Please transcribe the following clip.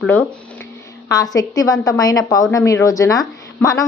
ఆ శక్తివంతమైన పౌర్ణమి రోజున మనం.